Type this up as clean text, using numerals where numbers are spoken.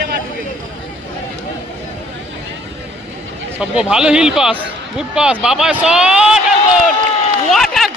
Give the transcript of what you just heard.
সব ভালো hill pass, good pass, বাবা shot, what a.